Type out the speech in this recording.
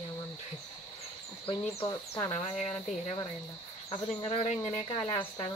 പറഞ്ഞിട്ട്. അപ്പോൾ ഇനിയിപ്പോൾ തണവായ കാരണം തീരെ പറയണ്ട. അപ്പോൾ നിങ്ങളുടെ അവിടെ എങ്ങനെയാണ് കാലാവസ്ഥ?